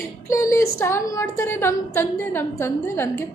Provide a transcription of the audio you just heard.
Play list on ಮಾಡ್ತಾರೆ ನಮ್ಮ ತಂದೆ. ನಮ್ಮ ತಂದೆ ನನಗೆ.